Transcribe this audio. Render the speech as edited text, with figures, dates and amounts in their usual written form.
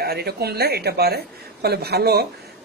আর এটা কমলে এটা বাড়ে, ফলে ভালো।